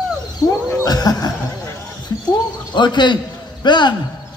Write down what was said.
Ok, vean.